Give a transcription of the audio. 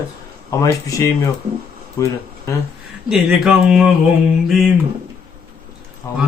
Ama hiçbir şeyim yok. Buyurun. Delikanlı bombim.